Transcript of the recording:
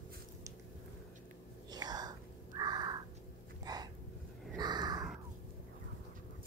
You are now.